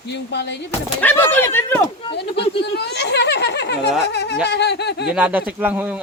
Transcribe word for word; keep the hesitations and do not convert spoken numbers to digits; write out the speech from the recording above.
Yung palay niya, pinabayaan. Ay, ba't ulit, Pedro? Ano ba ito na? Wala. Ya, dinadasik lang ho yung.